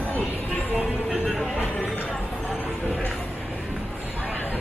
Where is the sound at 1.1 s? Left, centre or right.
Centre.